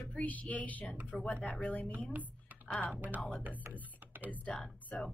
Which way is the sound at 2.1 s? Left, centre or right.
Right.